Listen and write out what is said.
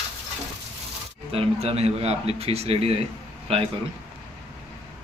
तर मित्रांनो, हे बघा, आपली फिश रेडी आहे फ्राय करून.